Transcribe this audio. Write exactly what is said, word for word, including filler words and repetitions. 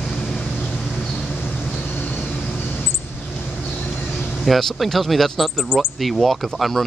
Yeah, something tells me that's not the, the walk of I'm running.